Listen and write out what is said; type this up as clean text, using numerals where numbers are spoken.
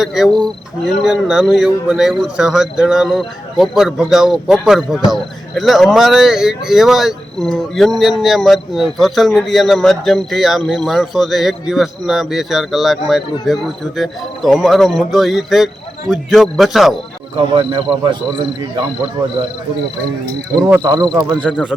એક એવું યુનિયન નાનું એવું બનાવ્યું 6-7 જણાનું, કોપર ભગાવો, કોપર ભગાવો. એટલે અમારે એક એવા યુનિયનના સોશિયલ મીડિયાના માધ્યમથી આ માણસો છે એક દિવસના 2-4 કલાકમાં એટલું ભેગું થયું છે. તો અમારો મુદ્દો એ છે, ઉદ્યોગ બચાવો. ઉકાભાઈ મેપાભાઈ સોલંકી, ગામ ભટવદર, પૂર્વ તાલુકા પંચાયતનો.